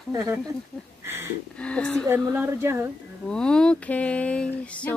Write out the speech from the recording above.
Puksian mo lang rudya, ha? Okay. So,